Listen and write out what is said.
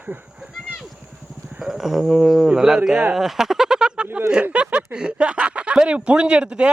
நல்லா இருக்கா? மாதிரி புழிஞ்சு எடுத்துட்டு.